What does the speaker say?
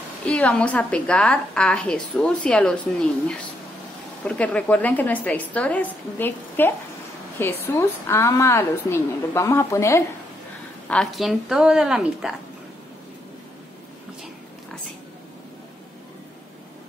Y vamos a pegar a Jesús y a los niños. Porque recuerden que nuestra historia es de que Jesús ama a los niños. Los vamos a poner aquí en toda la mitad. Miren, así.